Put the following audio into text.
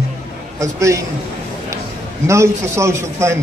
Has been no to social cleansing.